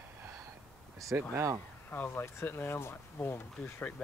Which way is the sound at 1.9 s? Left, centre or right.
Left.